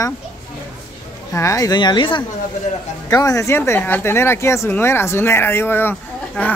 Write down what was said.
Ay, doña Luisa, ¿cómo se siente al tener aquí a su nuera? A su nuera, digo yo.